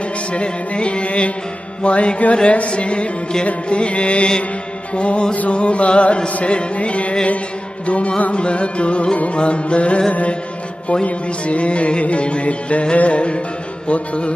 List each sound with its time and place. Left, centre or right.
0.3 s music: left